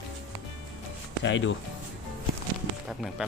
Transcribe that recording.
จะให้ดู แป๊บหนึ่งแป๊บ